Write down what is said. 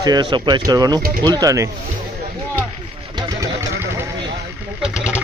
Share, subscribe કરવાનું ભૂલતા નહીં.